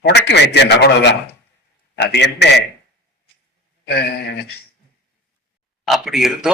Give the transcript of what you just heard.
முடக்கி வைத்தேன், அவ்வளவுதான். அது என்ன அப்படி இருந்தோம்.